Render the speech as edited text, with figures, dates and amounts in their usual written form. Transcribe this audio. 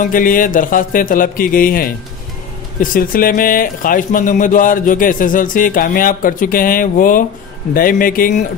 के लिए दरख्वास्तें तलब की गई हैं। इस सिलसिले में ख्वाहिशमंद उम्मीदवार जो कि SSLC कामयाब कर चुके हैं, वो डाई मेकिंग।